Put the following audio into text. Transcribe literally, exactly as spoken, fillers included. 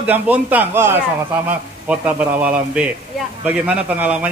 Dan Bontang. Wah, Iya. sama-sama kota berawalan B. Iya. Bagaimana pengalamannya?